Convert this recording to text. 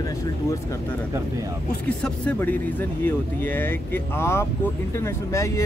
International tours करता रहता करते हैं आप। उसकी सबसे बड़ी रीज़न ये होती है कि आपको इंटरनेशनल, मैं ये।